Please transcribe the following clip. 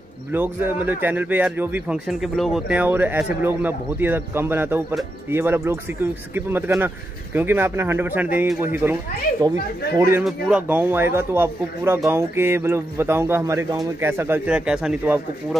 Blogs मतलब channel पे यार जो भी फंक्शन के ब्लॉग होते हैं और ऐसे ब्लॉग मैं बहुत ही ज़्यादा कम बनाता हूँ, पर ये वाला ब्लॉग स्किप मत करना क्योंकि मैं अपना 100% देने की कोशिश करूँगा। तो अभी थोड़ी देर में पूरा गांव आएगा तो आपको पूरा गांव के मतलब बताऊंगा हमारे गांव में कैसा कल्चर है कैसा नहीं, तो आपको पूरा।